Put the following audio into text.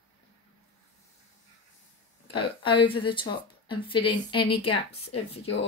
Go over the top and fill in any gaps of your